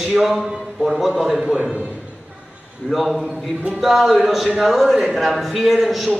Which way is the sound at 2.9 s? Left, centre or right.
Centre.